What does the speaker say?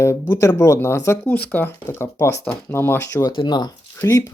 Бутербродна закуска, така паста намащувати на хліб.